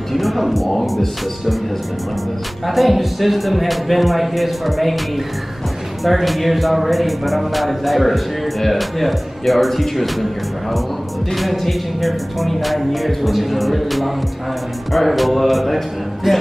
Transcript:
Do you know how long this system has been like this? I think the system has been like this for maybe 30 years already, but I'm not exactly sure. Yeah. Yeah. Yeah, our teacher has been here for how long? She's been teaching here for 29 years, which is a really long time. All right, well, thanks, man. Yeah.